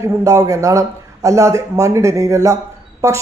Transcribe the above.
ഉണ്ടാവുക എന്നാണ്, അല്ലാതെ മണ്ണിടിനയിലല്ല. പക്ഷേ.